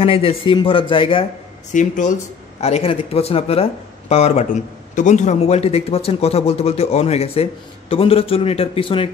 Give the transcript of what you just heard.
এখানে যে সিম ভরার জায়গা, সিম টোলস, আর এখানে দেখতে পাচ্ছেন আপনারা পাওয়ার বাটন। তো বন্ধুরা, মোবাইলটি দেখতে পাচ্ছেন কথা বলতে বলতে অন হয়ে গেছে। তো বন্ধুরা, চলুন এটার পিছনের